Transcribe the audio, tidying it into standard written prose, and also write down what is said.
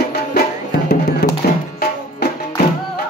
(no speech)